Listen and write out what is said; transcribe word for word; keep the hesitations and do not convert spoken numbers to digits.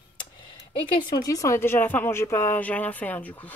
Et question dix, on est déjà à la fin. Bon, j'ai pas, j'ai rien fait, hein, du coup.